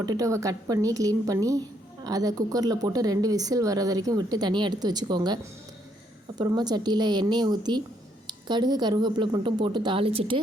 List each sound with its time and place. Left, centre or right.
0.0 s speech: centre
6.4 s speech: centre